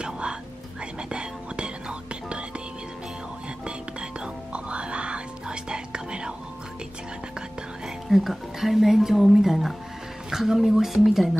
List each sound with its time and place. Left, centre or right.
0.0 s music: centre
1.1 s whispering: centre
4.2 s whispering: right
7.8 s a woman's voice: centre